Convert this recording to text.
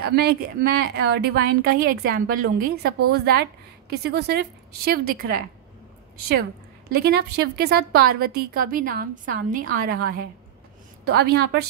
मैं डिवाइन का ही एग्जाम्पल लूँगी। सपोज that किसी को सिर्फ शिव दिख रहा है, शिव, लेकिन अब शिव के साथ पार्वती का भी नाम सामने आ रहा है, तो अब यहाँ पर।